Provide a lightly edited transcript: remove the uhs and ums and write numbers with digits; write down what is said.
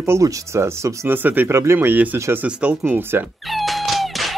Получится. Собственно, с этой проблемой я сейчас и столкнулся.